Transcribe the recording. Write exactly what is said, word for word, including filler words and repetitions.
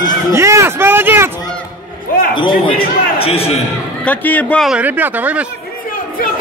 Есть, молодец! Дровач, Чехия. Какие баллы, ребята, вы...